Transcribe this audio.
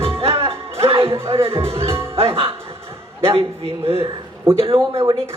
เฮ้ยเดี๋ยว ฝีมือ กูจะรู้ไหมวันนี้